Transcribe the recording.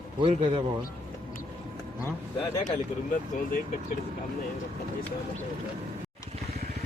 होईल का त्या भावात? हां. द्या द्या खाली करून, होऊन जाईल. कटकटीचं काम नाही, पैसा.